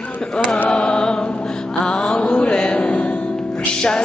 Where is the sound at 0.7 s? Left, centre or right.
Left.